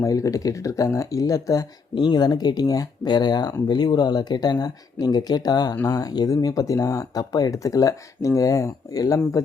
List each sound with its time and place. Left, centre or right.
0.0 s speech: left
2.0 s speech: left